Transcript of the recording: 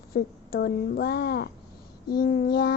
ฝึกตนว่า ยิ่งย